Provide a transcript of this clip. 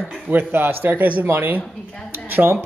With Staircase of Money, Trump.